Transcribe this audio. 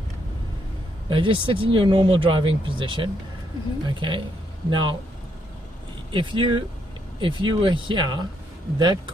Now just sit in your normal driving position. Okay. Now, if you were here, that